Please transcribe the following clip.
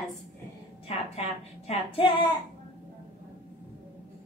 Tap, tap, tap, tap.